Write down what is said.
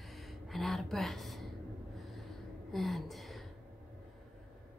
And out of breath. And.